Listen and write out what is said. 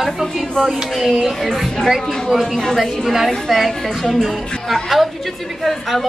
Wonderful people you meet, it's great people, the people that you do not expect that you'll meet. I love jiu-jitsu because I love